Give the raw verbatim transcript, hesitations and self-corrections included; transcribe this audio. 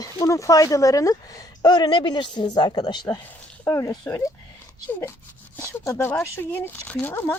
Bunun faydalarını öğrenebilirsiniz arkadaşlar. Öyle söyleyeyim. Şimdi şurada da var. Şu yeni çıkıyor ama.